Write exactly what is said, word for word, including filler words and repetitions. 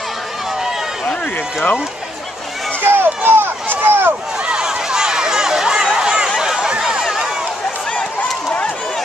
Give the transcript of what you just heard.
There you go. Let's go, block, let's go!